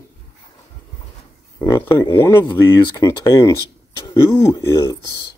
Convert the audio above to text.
And I think one of these contains two hits.